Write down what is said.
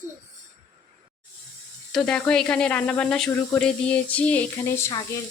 তো দেখো এখানে রান্নাবান্না শুরু করে দিয়েছি। এখানে শাকের।